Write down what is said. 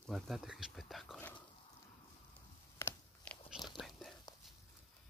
Guardate che spettacolo. Stupende.